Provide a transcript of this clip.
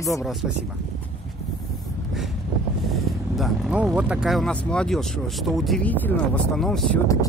Доброго, спасибо. Да, ну вот такая у нас молодежь. Что удивительно, в основном все-таки.